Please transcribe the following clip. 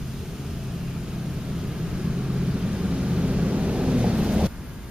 (no speech)